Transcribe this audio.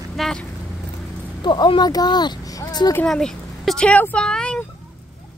That. But oh my god, it's looking at me. It's terrifying.